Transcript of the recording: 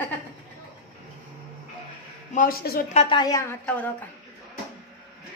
मावशी स्वतः आता आहे हातावर हो का.